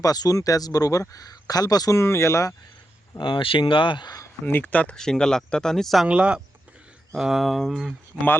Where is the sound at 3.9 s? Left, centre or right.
Left.